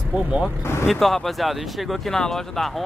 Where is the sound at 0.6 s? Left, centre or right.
Left.